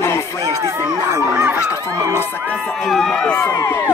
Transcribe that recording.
Não me venhas dizer não, esta fama nossa casa em uma prisão.